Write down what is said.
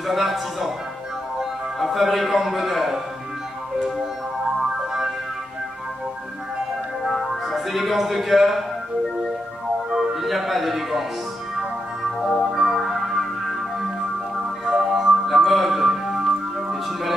Un artisan, un fabricant de bonheur. Sans élégance de cœur, il n'y a pas d'élégance. La mode est une maladie.